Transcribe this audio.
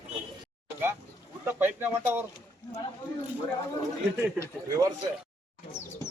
ಉಲ್ಟಾ ಪೈಪ್ನಾಗ ಹೊಂಟ ಅವ್ರು ರಿವರ್ಸ್.